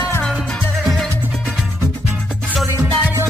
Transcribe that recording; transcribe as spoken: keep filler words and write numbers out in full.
Solitario.